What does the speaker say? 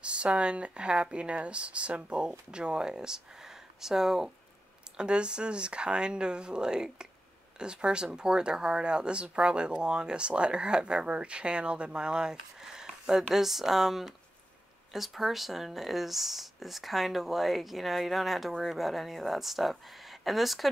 Sun, happiness, simple joys. So this is kind of like, this person poured their heart out. This is probably the longest letter I've ever channeled in my life. But this person is kind of like, you know, you don't have to worry about any of that stuff. And this could